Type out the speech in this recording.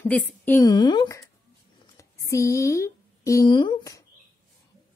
This ink, C ink.